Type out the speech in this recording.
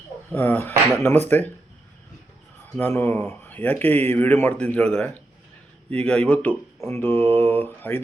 ನಮಸ್ತೆ. ನಾನು ಯಾಕೆ ಈ ವಿಡಿಯೋ ಮಾಡ್ತೀನಿ ಅಂತ ಹೇಳಿದ್ರೆ, ಈಗ ಇವತ್ತು ಒಂದು 5.